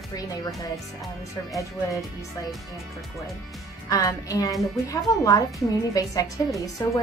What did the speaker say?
Three neighborhoods. We serve Edgewood, Eastlake, and Kirkwood. And we have a lot of community-based activities. So